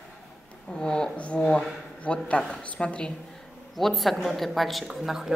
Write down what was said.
Вот так, смотри. Вот согнутый пальчик внахлёст.